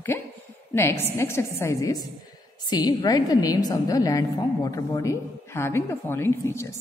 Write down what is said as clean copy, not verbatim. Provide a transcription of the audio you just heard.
Okay. Next exercise is, see, write the names of the landform water body having the following features.